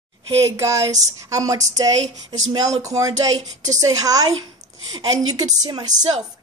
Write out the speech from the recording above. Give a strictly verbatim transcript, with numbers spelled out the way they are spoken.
Hey guys, I'm on today is Mail Corner Day to say hi, and you can see myself.